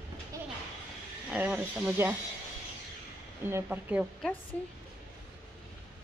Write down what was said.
Ahora estamos ya en el parqueo casi.